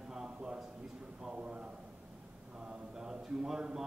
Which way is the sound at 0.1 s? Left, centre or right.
Centre.